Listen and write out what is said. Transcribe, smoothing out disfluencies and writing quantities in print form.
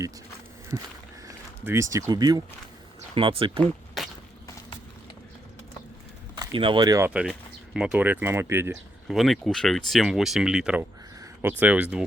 200 кубів на цепу і на варіаторі. Мотор як на мопеді. Вони кушають 7-8 літрів. Оце ось.